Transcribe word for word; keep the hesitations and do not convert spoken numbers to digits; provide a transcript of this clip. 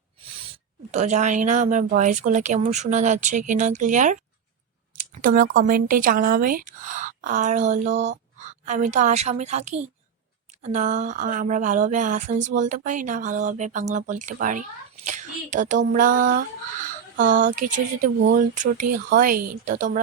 তো জানি না আমার ভয়েসগুলো কেমন শোনা যাচ্ছে কিনা ক্লিয়ার, তোমরা কমেন্টে জানাবে। আর হলো আমি তো আসামে থাকি না, আমরা ভালোভাবে আসামিজ বলতে পারি না ভালোভাবে বাংলা বলতে পারি। তো তোমরা কিছু যদি ভুল ত্রুটি হয় তো তোমরা।